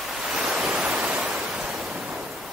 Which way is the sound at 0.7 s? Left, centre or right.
Centre.